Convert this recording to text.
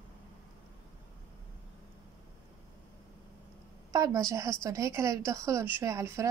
بعد ما جهزتهم هيك هلا بدخلهم شوي على الفرن.